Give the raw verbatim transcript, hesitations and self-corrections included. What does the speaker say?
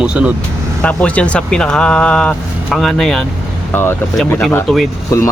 Sumusunod. Tapos yan sa pinaka panga na yan, Oh, ito po yung diyan mo pinaka- tinutuwid. Full.